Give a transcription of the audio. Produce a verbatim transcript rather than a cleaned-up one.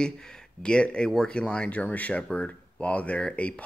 Get a working line German Shepherd while they're a puppy.